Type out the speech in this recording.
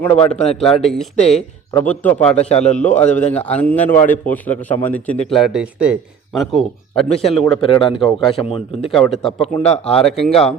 వాటిపైన క్లారిటీ ఇస్తే ప్రభుత్వ పాఠశాలల్లో అదేవిధంగా అంగన్వాడీ పోస్టులకు సంబంధించింది క్లారిటీ ఇస్తే మనకు అడ్మిషన్లు కూడా పెరగడానికి అవకాశం ఉంటుంది. కాబట్టి తప్పకుండా ఆ రకంగా.